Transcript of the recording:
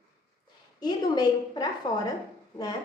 E do meio pra fora, né?